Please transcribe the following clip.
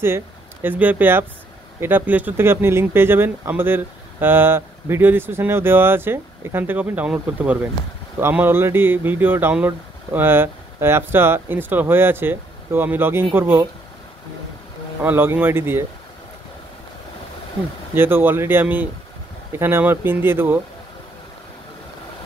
SBI pay apps, এটা play store থেকে আপনি লিঙ্ক পেয়ে যাবেন, আমাদের ভিডিও ডিসক্রিপশানেও দেওয়া আছে, এখান থেকে আপনি ডাউনলোড করতে পারবেন। তো আমার already video download অ্যাপসটা ইনস্টল হয়ে আছে, তো আমি লগ ইন করবো আমার log in ID দিয়ে। যেহেতু অলরেডি আমি এখানে আমার পিন দিয়ে দেবো।